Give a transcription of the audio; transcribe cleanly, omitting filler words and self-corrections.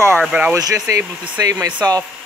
Car, but I was just able to save myself.